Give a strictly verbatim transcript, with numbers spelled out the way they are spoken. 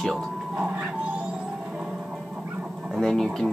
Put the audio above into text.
Shield. And then you can